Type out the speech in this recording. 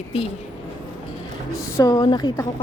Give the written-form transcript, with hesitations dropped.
So, nakita ko.